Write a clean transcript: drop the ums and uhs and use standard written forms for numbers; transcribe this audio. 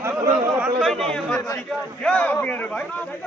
क्या आदमी है रे भाई?